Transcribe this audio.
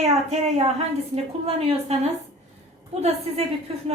Tereyağı hangisini kullanıyorsanız bu da size bir püf.